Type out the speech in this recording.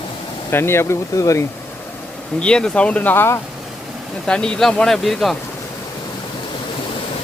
தண்ணி எப்படி ஊற்றுது பாருங்க. இங்கேயே இந்த சவுண்டுனா தண்ணிக்கிட்டலாம் போனால் எப்படி இருக்கும்?